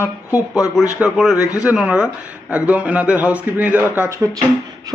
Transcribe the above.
খুব পরিষ্কার করে রেখেছেন ওনারা, একদম এনাদের হাউসকিপিংয়ে যারা কাজ করছেন।